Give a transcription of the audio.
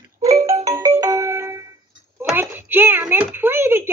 Let's jam and play together.